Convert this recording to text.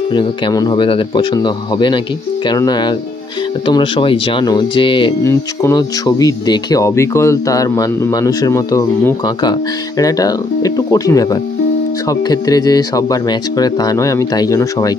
পর্যন্ত কেমন হবে, তাদের পছন্দ হবে নাকি। কেননা তোমরা সবাই জানো যে কোনো ছবি দেখে অবিকল তার মানুষের মতো মুখ আঁকা এটা একটা একটু কঠিন ব্যাপার। সব ক্ষেত্রে যে সববার ম্যাচ করে তা নয়। আমি তাই জন্য সবাই।